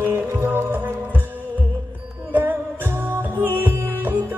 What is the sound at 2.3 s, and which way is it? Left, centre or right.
Music, right.